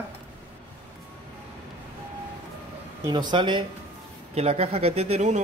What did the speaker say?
Y nos sale que la caja catéter 1